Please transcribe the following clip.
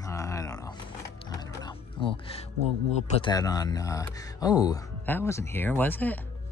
I don't know. We'll put that on. Oh, that wasn't here, was it?